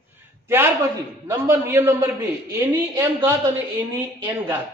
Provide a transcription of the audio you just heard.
ત્યાર પછી નિયમ નંબર 2, એની એમ ઘાત અને એની એન ઘાત.